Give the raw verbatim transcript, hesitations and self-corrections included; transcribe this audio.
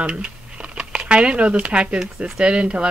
Um, I didn't know this pack existed until I